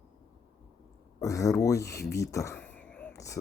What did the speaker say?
Герой Віта. Це